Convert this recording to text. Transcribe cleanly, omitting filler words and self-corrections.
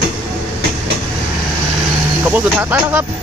ขบวนสุดท้ายไปแล้วครับ